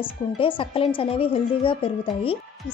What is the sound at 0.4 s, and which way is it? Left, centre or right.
A woman's voice, left.